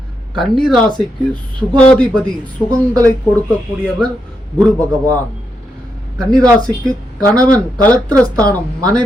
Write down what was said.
கன்னிராசிக்கு சுகாதிபதி, சுகங்களை கொடுக்கக்கூடியவர் குரு பகவான். கன்னிராசிக்கு கணவன் கலத்திரஸ்தானம்,